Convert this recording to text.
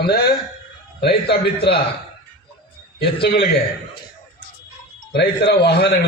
ಅಂದರೆ ರೈತ ಮಿತ್ರ ಎತ್ತುಗಳಿಗೆ, ರೈತರ ವಾಹನಗಳಿಗೆ.